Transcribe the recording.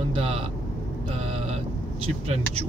Onda Čipranić.